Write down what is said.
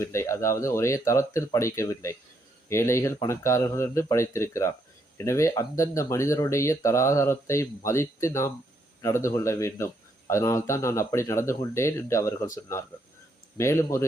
அதாவது ஒரே தரத்தில் படைக்கவில்லை. ஏழைகள் பணக்காரர்கள் என்று படைத்திருக்கிறான். எனவே அந்தந்த மனிதருடைய தராதரத்தை மதித்து நாம் நடந்து கொள்ள வேண்டும். அதனால்தான் நான் அப்படி நடந்து கொண்டேன் என்று அவர்கள் சொன்னார்கள். மேலும் ஒரு